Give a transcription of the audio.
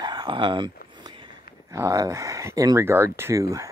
In regard to